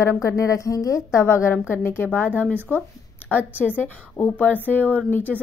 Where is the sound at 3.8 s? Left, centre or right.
Left.